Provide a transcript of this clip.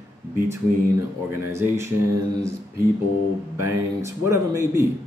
between organizations, people, banks, whatever it may be.